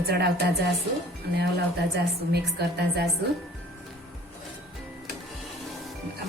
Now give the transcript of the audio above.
ચડાવતા જાશું અને હલાવતા જાશું, મિક્સ કરતા જાશું.